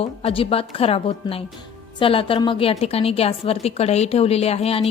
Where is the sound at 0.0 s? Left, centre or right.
Left.